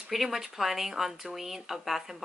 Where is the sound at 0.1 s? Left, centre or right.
Centre.